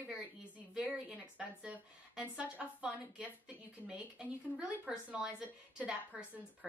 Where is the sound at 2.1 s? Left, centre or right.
Centre.